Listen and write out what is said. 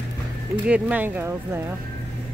We get mangoes now.